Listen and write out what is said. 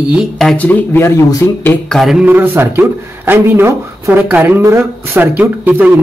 Actually we are using a current mirror circuit, and we know for a current mirror circuit, if the